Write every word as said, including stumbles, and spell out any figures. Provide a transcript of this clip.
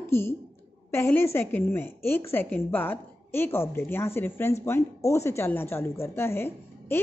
कि पहले सेकंड में, एक सेकंड बाद एक ऑब्जेक्ट यहाँ से reference point O से चलना चालू करता है। एक।